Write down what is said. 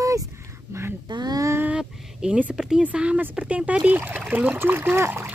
Mantap. Ini sepertinya sama seperti yang tadi. Telur juga.